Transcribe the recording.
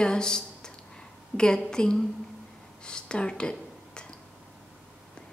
Just getting started.